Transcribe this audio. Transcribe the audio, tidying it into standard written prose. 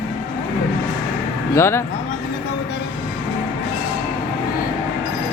જો ને.